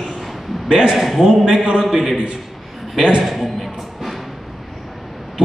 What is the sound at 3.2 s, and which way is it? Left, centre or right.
Speech, centre.